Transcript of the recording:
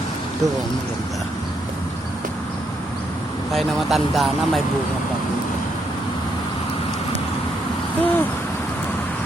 Ito, oh, maganda. Kaya na matanda na, may bunga pa. Ah.